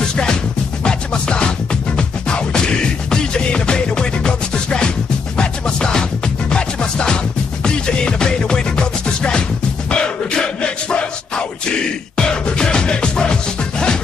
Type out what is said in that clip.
Scratch, matching my style. Howie T. DJ Innovator when it comes to scratch. Matching my style, matching my style. DJ Innovator when it comes to scratch. American Express. Howie T. American Express.